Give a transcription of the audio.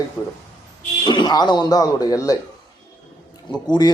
போயிடும். ஆணவம் தான் அதோட எல்லை. உங்கள் கூடிய.